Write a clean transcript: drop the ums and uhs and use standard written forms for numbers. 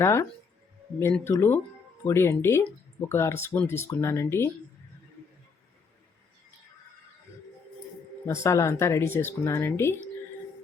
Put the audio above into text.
మెంతులు పొడి అండి, ఒక అర స్పూన్ తీసుకున్నానండి. మసాలా అంతా రెడీ చేసుకున్నానండి.